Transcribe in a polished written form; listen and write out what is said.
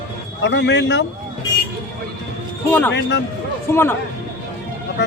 আপনার মেয়ের নাম? সুমনা। মেয়ের নাম? সুমনা। আপনার।